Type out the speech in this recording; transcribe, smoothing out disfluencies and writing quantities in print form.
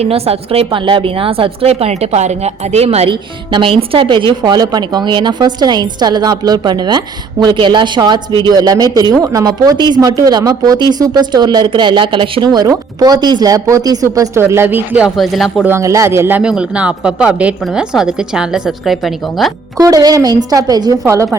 இன்னும் சப்ஸ்கிரைப் பண்ணல அப்படின்னா சப்ஸ்கிரைப் பண்ணிட்டு பாருங்கள். அதே மாதிரி நம்ம இன்ஸ்டா பேஜையும் ஃபாலோ பண்ணிக்கோங்க. ஏன்னா ஃபர்ஸ்ட் நான் இன்ஸ்டாவில் தான் அப்லோட் பண்ணுவேன். உங்களுக்கு எல்லா ஷார்ட்ஸ் வீடியோ எல்லாமே தெரியும். நம்ம போத்தீஸ் மட்டும் இல்லாமல் போத்தீஸ் சூப்பர் ஸ்டோரில் இருக்கிற எல்லா கலெக்ஷனும் வரும். போத்தீஸில் போத்தீஸ் சூப்பர் ஸ்டோரில் வீக்லி ஆஃபர்ஸ் எல்லாம் போடுவாங்கல்ல, அது எல்லாமே உங்களுக்கு நான் அப்பப்போ அப்டேட் பண்ணுவேன். ஸோ அதுக்கு சேனலை சப்ஸ்கிரைப் பண்ணிக்கோங்க. கூடவே நம்ம இன்ஸ்டா பேஜையும் ஃபாலோ.